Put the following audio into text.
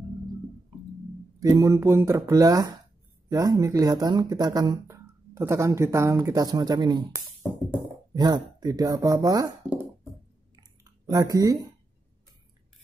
Timun pun terbelah ya, ini kelihatan. Kita akan letakkan di tangan kita semacam ini. Lihat, tidak apa-apa. Lagi.